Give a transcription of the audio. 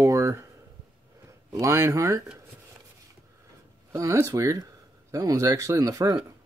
For Lionheart. Oh, that's weird. That one's actually in the front.